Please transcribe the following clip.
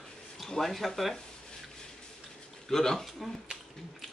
One chocolate. Good, huh?